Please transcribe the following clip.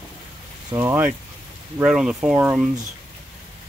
So I read on the forums.